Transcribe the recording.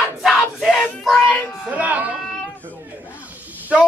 Top 10 friends! Don't.